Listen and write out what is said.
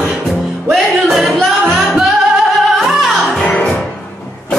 When you let love happen.